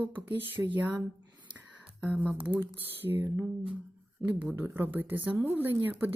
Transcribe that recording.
Поки що я, мабуть, ну, не буду робити замовлення.